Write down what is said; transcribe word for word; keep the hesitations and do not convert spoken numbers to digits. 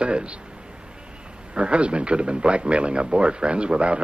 Says. Her husband could have been blackmailing her boyfriends without her.